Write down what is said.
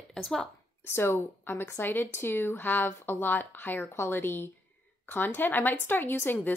as well. So I'm excited to have a lot higher quality content. I might start using this.